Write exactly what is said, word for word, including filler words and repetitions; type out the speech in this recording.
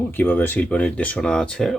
কিভাবে শিল্প নির্দেশনা আছে।